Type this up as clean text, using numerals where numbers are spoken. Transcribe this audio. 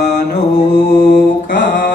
חנוכה.